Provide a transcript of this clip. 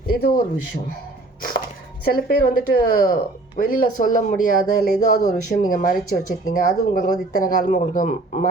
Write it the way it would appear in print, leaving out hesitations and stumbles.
இது ஒரு விஷயம். சில பேர் வந்துட்டு வெளியில் சொல்ல முடியாத இல்லை ஏதாவது ஒரு விஷயம் நீங்கள் மறைச்சி வச்சுருக்கீங்க. அது உங்களுக்கு வந்து இத்தனை காலமாக உங்களுக்கு.